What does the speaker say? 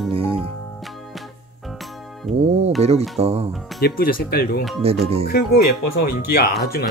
네. 오, 매력있다. 예쁘죠, 색깔도. 네네네. 크고 예뻐서 인기가 아주 많.